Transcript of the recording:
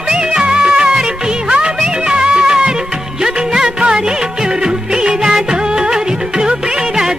আর কি হবে আর, যদি না করে কেউ রূপের আদর, রূপের।